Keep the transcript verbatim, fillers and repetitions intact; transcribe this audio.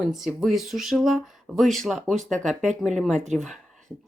Висушила, вийшла ось така п'ять міліметрів.